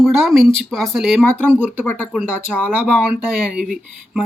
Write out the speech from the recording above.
కూడా మించి అసలు ఏమాత్రం గుర్తుపట్టకుండా చాలా బాగుంటాయి ఇవి.